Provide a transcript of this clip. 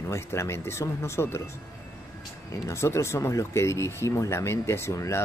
Nuestra mente somos nosotros. Nosotros somos los que dirigimos la mente hacia un lado.